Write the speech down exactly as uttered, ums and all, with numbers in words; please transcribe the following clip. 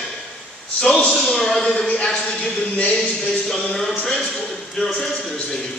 So similar are they that we actually give them names based on the neurotransmitters they use.